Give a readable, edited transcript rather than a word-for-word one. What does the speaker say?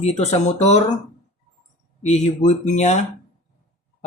Dito sa motor, ihigupin niya.